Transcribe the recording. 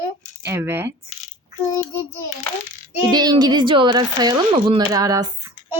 Evet. Kırmızı. Bir de İngilizce olarak sayalım mı bunları Aras?